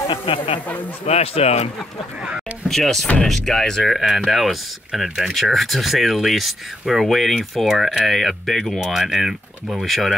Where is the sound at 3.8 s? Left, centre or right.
Centre.